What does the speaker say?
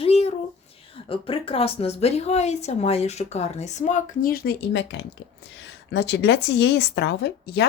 Жиру, прекрасно зберігається, має шикарний смак, ніжний і м'якенький. Значить, для цієї страви я